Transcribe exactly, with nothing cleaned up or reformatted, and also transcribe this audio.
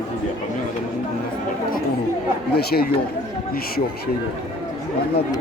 Yapamıyor adamın nasıl Onu. Bir de şey yok. İş yok, şey yok. Anla diyor.